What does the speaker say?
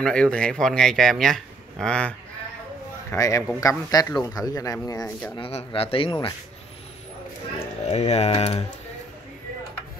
Nó yêu thì hãy phone ngay cho em nhé. Rồi em cũng cắm test luôn thử cho anh em nghe cho nó ra tiếng luôn nè. Để.